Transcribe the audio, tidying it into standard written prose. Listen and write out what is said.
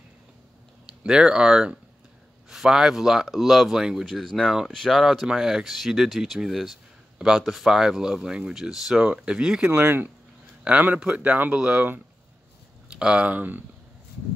There are 5 love languages. Now, shout out to my ex. She did teach me this about the 5 love languages. So if you can learn, and I'm going to put down below